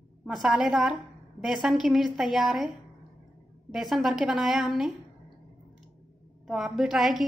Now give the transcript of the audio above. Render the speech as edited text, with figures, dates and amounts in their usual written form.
मसालेदार बेसन की मिर्च तैयार है। बेसन भर के बनाया हमने, तो आप भी ट्राई कीजिए।